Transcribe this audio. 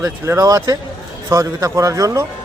ছেলেরাও আছে সহযোগিতা করার জন্য।